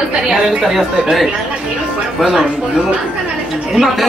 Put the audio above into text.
¿Qué le gustaría a usted? Bueno, yo no. Una.